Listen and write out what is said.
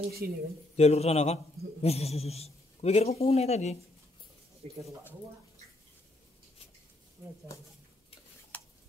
Sini kan. Jalur sana kan? Kupikir ku Pune tadi. Pikir ruak-ruak.